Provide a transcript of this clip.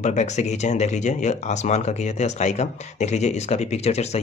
Back से खींचे हैं, देख लीजिए ये आसमान का खींचे थे, स्काई का, देख लीजिए इसका भी पिक्चर सही।